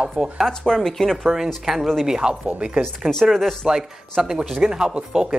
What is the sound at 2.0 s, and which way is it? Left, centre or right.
Speech, centre.